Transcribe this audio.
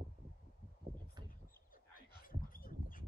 Now you got it.